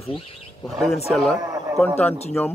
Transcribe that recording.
Wax dëgg si Yàlla, kontaan ci ñoom.